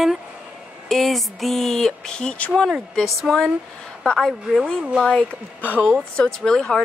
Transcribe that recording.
Is the peach one or this one, but I really like both, so it's really hard.